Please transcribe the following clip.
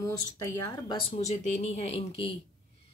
Most तैयार, बस मुझे देनी है इनकी।